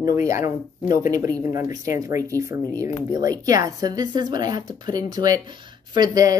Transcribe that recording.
I don't know if anybody even understands Reiki for me to even be like, yeah, so this is what I have to put into it for this.